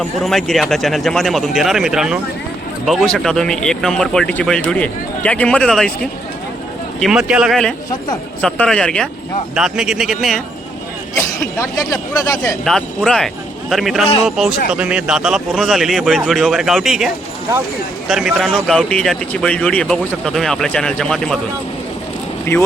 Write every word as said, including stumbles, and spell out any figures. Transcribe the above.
संपूर्ण माहिती आपल्या चॅनलच्या माध्यमातून देणार आहे मित्रांनो. बघू शकता तुम्ही, एक नंबर क्वालिटीची बैलजोडी आहे. क्या किंमत है दादा इसकी? किंमत क्या लगायले? सत्तर. सत्तर हजार क्या? हाँ. दांत में कितने कितने हैं? दात देखले, पूरा दात है. दात पुरा आहे. तर मित्रांनो, पाहू शकता तुम्ही, दाताला पूर्ण झालेली आहे बैलजोडी वगैरे. गावठी आहे क्या? गावठी. तर मित्रांनो, गावठी जातीची बैलजोडी आहे. बघू शकता तुम्ही आपल्या चॅनलच्या माध्यमातून. प्युअर.